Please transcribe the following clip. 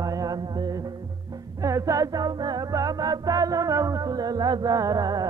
Mayante. Sajume ba matalma usule lazara.